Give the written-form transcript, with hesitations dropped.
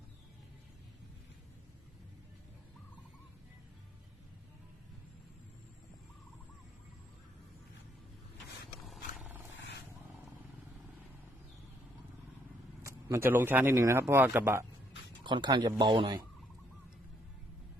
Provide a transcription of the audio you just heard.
มันจะลงช้านิดหนึ่งนะครับ เพราะว่ากระบะ ค่อนข้างจะเบาหน่อย